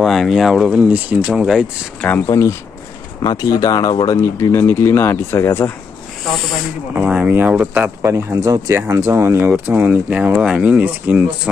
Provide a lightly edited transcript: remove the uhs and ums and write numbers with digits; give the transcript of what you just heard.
अब हामी यहाँबाट पनि निस्किन्छौँ गाइज। घाम पनि माथि डाँडाबाट निक्लिन निक्लिन आँटिसकेको छ। अब हामी यहाँबाट तातो पानी खान्छौँ, चिया खान्छौँ अनि गर्छौँ, अनि त्यहाँबाट हामी निस्किन्छौँ।